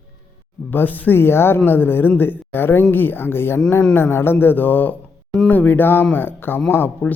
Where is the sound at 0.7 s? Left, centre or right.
Left.